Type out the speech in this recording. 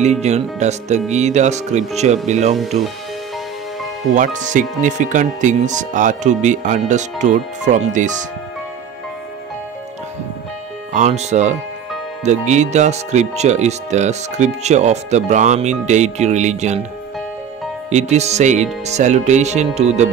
Religion does the Geetha scripture belong to? What significant things are to be understood from this? Answer. The Geetha scripture is the scripture of the Brahmin deity religion. It is said, salutation to the